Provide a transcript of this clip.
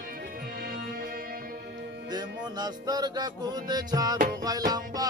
د مونسترګکو د چارو غیلمبا.